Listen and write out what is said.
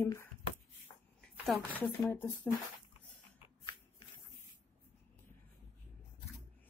Так, сейчас мы это все.